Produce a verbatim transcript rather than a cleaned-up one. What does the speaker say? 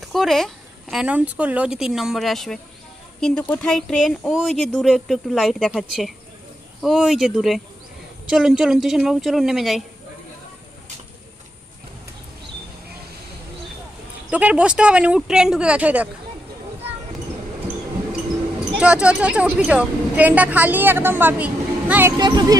করে অ্যানাউন্স করলো যে তিন নম্বরে আসবে, কিন্তু কোথায় ট্রেন? ওই যে দূরে একটু একটু লাইট দেখাচ্ছে, ওই যে দূরে। চলুন চলুন বাবু চলুন, নেমে যাই। তোকে আর বসতে হবে না, উঠ, ট্রেন ঢুকে গেছে, ওই দেখ। চ চ চ চ, উঠবি চ। ট্রেনটা খালি একদম বাপি। না, একটু একটু ভিড়।